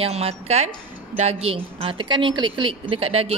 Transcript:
Yang makan daging. Ha, tekan yang klik-klik dekat daging.